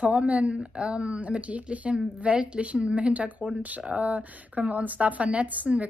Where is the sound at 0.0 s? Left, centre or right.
Right.